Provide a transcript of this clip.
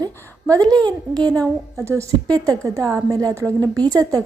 ಮೊದಲಿಗೆ ನಾವು ಅದು ಸಿಪ್ಪೆ ತೆಗೆದು ಆಮೇಲೆ ಅದರೊಳಗಿನ ಬೀಜ ತೆಗೆದು.